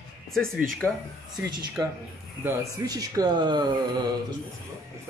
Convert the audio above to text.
Це свічка, свічечка. Да, свічечка.